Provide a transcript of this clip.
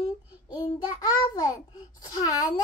In the oven. Can.